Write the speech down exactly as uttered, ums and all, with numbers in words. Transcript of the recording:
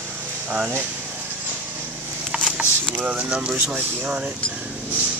On it. Let's see what other numbers might be on it.